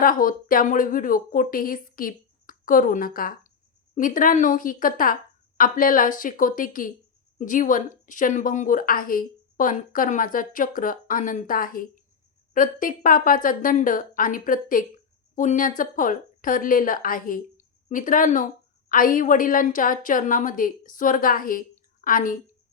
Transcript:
आहोत, त्यामुळे व्हिडिओ कोठेही स्किप करू नका. मित्रांनो, ही कथा आपल्याला शिकवते की जीवन क्षणभंगूर आहे, पण कर्माचा चक्र अनंत आहे. प्रत्येक पापाचा दंड आणि प्रत्येक पुण्याचं फळ ठरलेलं आहे. मित्रांनो, आई वडिलांच्या चरणामध्ये स्वर्ग आहे आणि